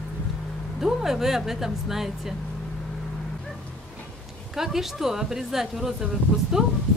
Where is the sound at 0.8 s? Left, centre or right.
Centre.